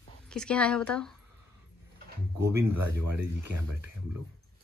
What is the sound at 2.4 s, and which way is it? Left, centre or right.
Speech, centre.